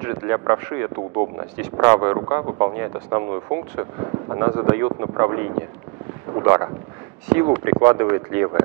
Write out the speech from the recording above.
Для правши это удобно. Здесь правая рука выполняет основную функцию, она задает направление удара. Силу прикладывает левая.